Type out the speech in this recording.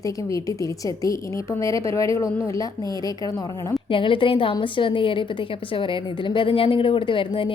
വീട്ടിൽ തിരിച്ചെത്തി. ഇനിയിപ്പം വേറെ പരിപാടികളൊന്നുമില്ല, നേരെ കിടന്നുറങ്ങണം. ഞങ്ങൾ ഇത്രയും താമസിച്ച് വന്ന് കയറിയപ്പോഴത്തേക്ക് അപ്പച്ച പറയായിരുന്നു, ഇതിലും ഭേദം ഞാൻ നിങ്ങളുടെ കൂട്ടത്തിൽ വരുന്നത് തന്നെ.